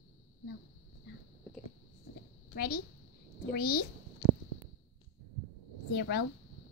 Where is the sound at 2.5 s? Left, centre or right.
Left.